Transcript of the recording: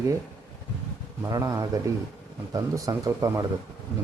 ಮರಣ ಆಗಲಿ ಅಂತಂದು ಸಂಕಲ್ಪ ಮಾಡಬೇಕು.